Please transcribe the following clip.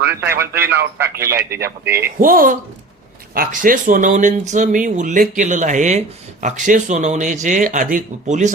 साहेबांचं बी नाव टाकलेलं आहे त्याच्यामध्ये. हो, अक्षय सोनवणेंचं मी उल्लेख केलेला आहे. अक्षय सोनवणेचे अधिक पोलीस.